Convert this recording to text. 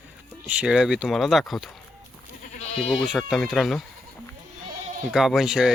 शेळ्या बी तुम्हाला दाखवतो. हे बघू शकता मित्रांनो, गाभण शेळ्या.